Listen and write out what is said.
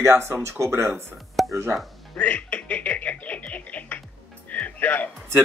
Ligação de cobrança. Eu já. Já. Você